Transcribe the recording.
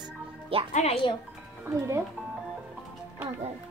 Yeah. I got you. Oh, you did? Oh, good.